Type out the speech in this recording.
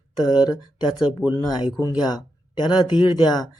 तर त्याचं बोलणं ऐकून घ्या, त्याला धीर द्या.